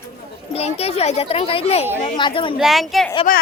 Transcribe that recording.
Blanket शिवाय जत्रा काहीच नाही माझं म्हणणं. ब्लँकेट.